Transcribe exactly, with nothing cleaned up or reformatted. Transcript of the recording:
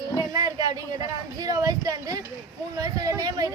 இங்கே என்ன இருக்குது அப்படின்னு கேட்டால், நான் ஜீரோ வயசுலேருந்து மூணு வயசு வரை நேம்.